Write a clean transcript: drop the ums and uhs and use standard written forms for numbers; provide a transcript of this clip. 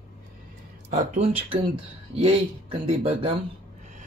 Atunci când îi băgăm